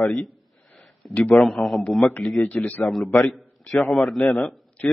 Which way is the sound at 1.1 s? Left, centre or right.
Centre.